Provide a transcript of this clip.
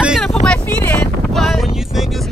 I'm gonna put my feet in, but when you think it's